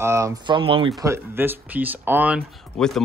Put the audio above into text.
From when we put this piece on with the